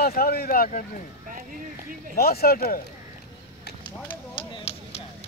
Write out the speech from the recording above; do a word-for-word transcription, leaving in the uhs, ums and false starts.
सारी राह कटनी बासठ।